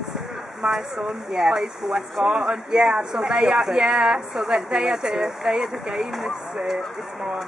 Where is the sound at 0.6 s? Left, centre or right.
Centre.